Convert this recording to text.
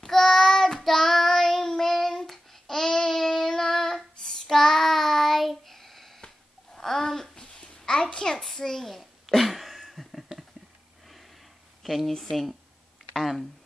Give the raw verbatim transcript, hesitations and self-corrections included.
A diamond in the sky. Um, I can't sing it. Can you sing um?